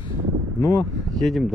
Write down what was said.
Но едем.